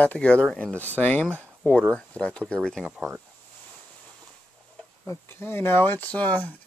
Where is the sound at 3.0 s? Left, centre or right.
Right.